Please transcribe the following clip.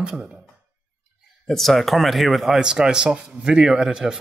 For the day. It's Conrad here with iSkysoft, video editor